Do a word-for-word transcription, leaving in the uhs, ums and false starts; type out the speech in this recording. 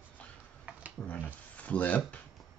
We're gonna flip.